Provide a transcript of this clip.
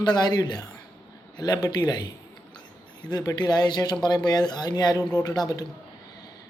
കാര്യമില്ല, എല്ലാം പെട്ടിയിലായി. ഇത് പെട്ടിയിലായ ശേഷം പറയുമ്പോൾ ഇനി ആരും കൊണ്ട് വോട്ടിടാൻ പറ്റും?